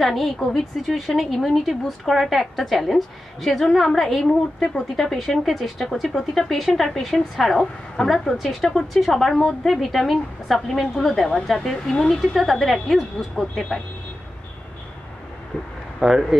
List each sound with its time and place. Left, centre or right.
0.0 s a woman's voice: centre
11.9 s a woman's voice: centre
12.2 s a woman's voice: centre
16.0 s a woman's voice: centre